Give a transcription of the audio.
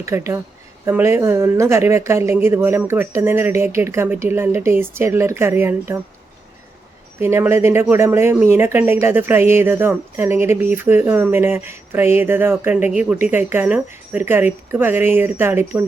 കേട്ടോ. നമ്മൾ ഒന്നും കറി വെക്കാനില്ലെങ്കിൽ ഇതുപോലെ നമുക്ക് പെട്ടെന്ന് തന്നെ റെഡിയാക്കി എടുക്കാൻ പറ്റിയുള്ള നല്ല ടേസ്റ്റി ആയിട്ടുള്ളൊരു കറിയാണ് കേട്ടോ. പിന്നെ നമ്മളിതിന്റെ കൂടെ നമ്മൾ മീനൊക്കെ ഉണ്ടെങ്കിൽ അത് ഫ്രൈ ചെയ്തതോ അല്ലെങ്കിൽ ബീഫ് പിന്നെ ഫ്രൈ ചെയ്തതോ ഒക്കെ ഉണ്ടെങ്കിൽ കൂട്ടി കഴിക്കാനും ഒരു കറിക്ക് പകരം ഈ ഒരു താളിപ്പ്.